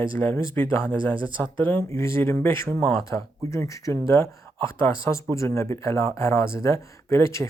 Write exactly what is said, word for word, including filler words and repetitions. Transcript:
İzləyicilərimiz, bir daha nəzərinizə çatdırım. yüz iyirmi beş min manata. Bugünkü gündə axtarsaz bu cür bir ərazidə belə keyfiyyətli.